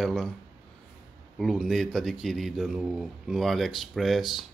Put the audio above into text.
Luneta adquirida no AliExpress.